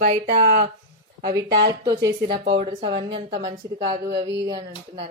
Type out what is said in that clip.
బయట అవి టాల్క్తో చేసిన పౌడర్స్ అవన్నీ అంత మంచిది కాదు అవి ఇది అని అంటున్నారు.